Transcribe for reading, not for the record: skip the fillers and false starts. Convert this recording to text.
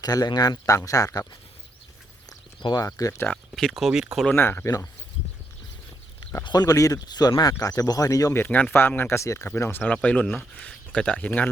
ใช้แรงงานต่างชาติครับ เพราะว่าเกิดจากพิษโควิดโคโรนาครับพี่น้อง คนเกาหลีส่วนมากก็จะบ่ค่อยนิยมเฮ็ดงานฟาร์มงานเกษตรครับพี่น้องสำหรับวัยรุ่นเนาะก็จะเห็นงาน